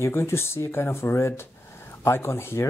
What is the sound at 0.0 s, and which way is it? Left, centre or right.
Speech, left.